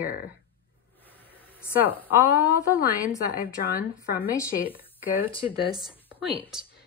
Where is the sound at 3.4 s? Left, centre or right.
Left.